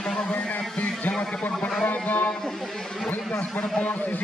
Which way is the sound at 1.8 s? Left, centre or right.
Left.